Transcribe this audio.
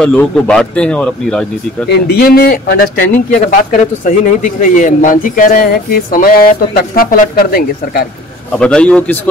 लोगों को बांटते हैं और अपनी राजनीति करते हैं। एनडीए में अंडरस्टैंडिंग की अगर बात करें तो सही नहीं दिख रही है। मांझी कह रहे हैं कि समय आया तो तख्ता पलट कर देंगे सरकार की। अब बताइए वो किसको